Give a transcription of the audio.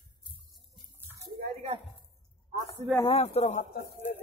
আসবে, হ্যাঁ, তোরা ভাতটা তুলে।